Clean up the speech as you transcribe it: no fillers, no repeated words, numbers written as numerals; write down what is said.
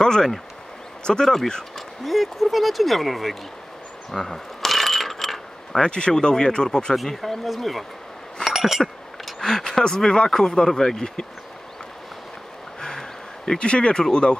Korzeń, co ty robisz? Nie, kurwa, naczynia w Norwegii. Aha. A jak ci się udał wieczór poprzedni? Przyjechałem na zmywak. Na zmywaku w Norwegii. Jak ci się wieczór udał?